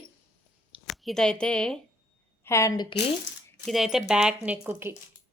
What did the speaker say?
ఇదైతే హ్యాండ్కి, ఇదైతే బ్యాక్ నెక్కి.